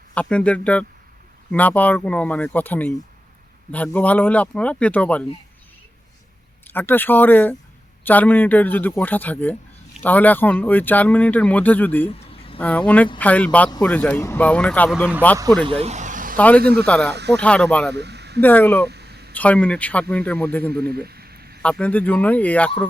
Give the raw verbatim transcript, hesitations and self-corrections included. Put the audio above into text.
আপনাদেরটা না পাওয়ার কোনো মানে কথা নেই। ভাগ্য ভালো হলে আপনারা পেতেও পারেন। একটা শহরে চার মিনিটের যদি কোঠা থাকে, তাহলে এখন ওই চার মিনিটের মধ্যে যদি অনেক ফাইল বাদ পড়ে যায় বা অনেক আবেদন বাদ পড়ে যায়, তাহলে কিন্তু তারা কোঠা আরও বাড়াবে। দেখা গেলো ছয় মিনিট সাত মিনিটের মধ্যে কিন্তু নেবে। আপনাদের জন্যই এই আক্র।